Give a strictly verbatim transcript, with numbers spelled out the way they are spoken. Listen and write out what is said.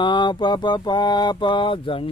ప ప పాప.